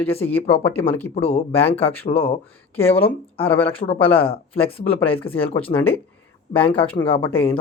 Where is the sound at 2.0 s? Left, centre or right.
Left.